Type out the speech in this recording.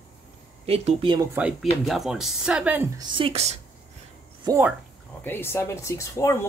Okay, 2 PM ug 5 PM gapon, 7, 6, 4. Okay, 7, 6, 4.